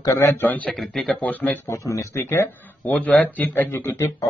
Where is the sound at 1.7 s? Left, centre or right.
Left.